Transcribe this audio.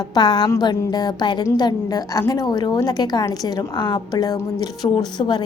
പാമ്പുണ്ട്, പരുന്തുണ്ട്, അങ്ങനെ ഓരോന്നൊക്കെ കാണിച്ചു തരും. ആപ്പിള്, മുന്തിരി, ഫ്രൂട്ട്സ്.